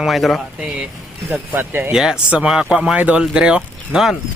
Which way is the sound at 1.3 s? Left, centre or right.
Right.